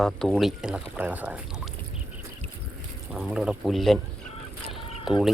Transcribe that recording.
തൂളി എന്നൊക്കെ പറയുന്ന സാധനം. നമ്മളിവിടെ പുല്ലൻ, തൂളി.